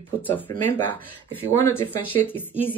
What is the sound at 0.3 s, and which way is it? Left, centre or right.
Speech, centre.